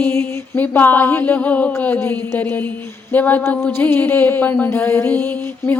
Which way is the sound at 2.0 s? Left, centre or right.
Left.